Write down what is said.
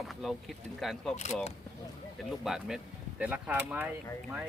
เราคิดถึงการครอบครอง เป็นลูกบาศก์เมตร แต่ราคาไม้